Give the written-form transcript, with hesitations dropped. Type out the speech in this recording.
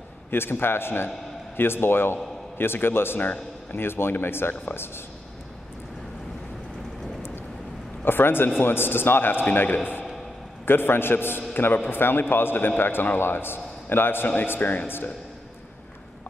He is compassionate, he is loyal, he is a good listener, and he is willing to make sacrifices. A friend's influence does not have to be negative. Good friendships can have a profoundly positive impact on our lives, and I have certainly experienced it.